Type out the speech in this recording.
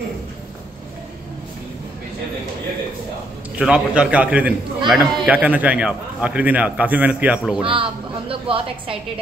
चुनाव प्रचार के आखिरी दिन, मैडम क्या कहना चाहेंगे आप? आखिरी दिन है, काफ़ी मेहनत की आप लोगों ने। हाँ, हम लोग बहुत एक्साइटेड।